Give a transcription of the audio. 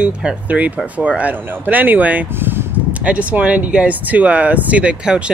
Part 3, part 4, I don't know. But anyway, I just wanted you guys to see the couch.